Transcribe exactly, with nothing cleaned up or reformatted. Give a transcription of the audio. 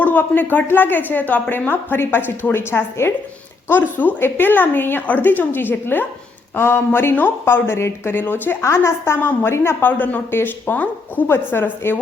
થોડું આપને ઘટ લાગે છે તો આપણે એમાં ફરી પાછી થોડી છાશ એડ કરશું. એ પહેલાં મેં અહીંયા અડધી ચમચી જેટલો મરીનો પાવડર એડ કરેલો છે. આ નાસ્તામાં મરીના પાવડરનો ટેસ્ટ પણ ખૂબ જ સરસ એવો.